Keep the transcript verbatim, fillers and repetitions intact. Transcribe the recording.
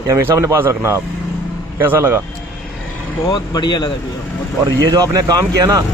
ये हमेशा अपने पास रखना आप। कैसा लगा? बहुत बढ़िया लगा भैया, बहुत। और ये जो आपने काम किया ना।